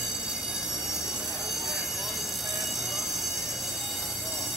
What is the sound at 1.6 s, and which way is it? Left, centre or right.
Train, centre.